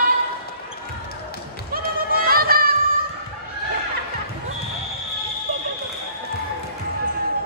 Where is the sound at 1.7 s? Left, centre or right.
Right.